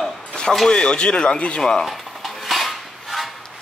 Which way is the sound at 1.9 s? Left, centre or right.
Centre.